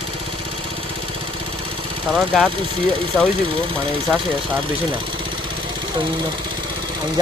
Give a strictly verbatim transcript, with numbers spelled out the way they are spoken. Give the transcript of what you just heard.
তারা গাত ইসি ইসা হয়ে যাব, মানে ইসা শেষ, আর বেশি না।